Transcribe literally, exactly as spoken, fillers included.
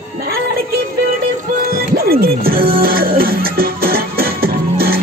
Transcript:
मैं लड़की ब्यूटीफुल।